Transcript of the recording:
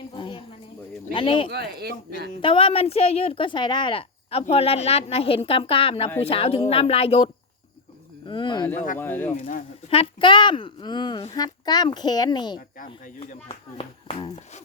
เบอร์ M อันนี้ ก็ S นะ แต่ว่ามันเสื้อยืดก็ใส่ได้ละเอาพอรัดๆนะเห็นกล้ามๆนะผู้สาวถึงน้ำลายหยด มาเร็วมาเร็ว นี่นะ หัดกล้าม หัดกล้ามแขนนี่ หัดกล้ามใครอยู่ยำหัดพุง